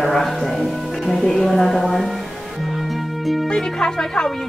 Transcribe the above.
A rough day. Can I get you another one? Leave you crashed my car, will you?